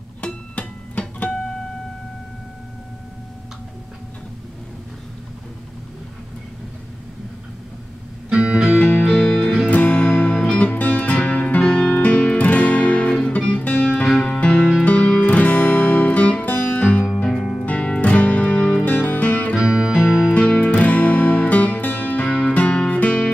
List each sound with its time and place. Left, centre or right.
0.2 s music: left
8.3 s music: centre
9.7 s music: left
14.6 s music: centre
14.9 s music: left
17.2 s music: centre
17.6 s music: left
19.5 s music: centre
20.3 s music: left